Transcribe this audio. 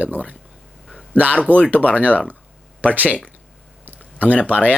എന്ന് പറഞ്ഞു. ഇതാർക്കോ ഇട്ട് പറഞ്ഞതാണ്. പക്ഷേ അങ്ങനെ പറയാൻ.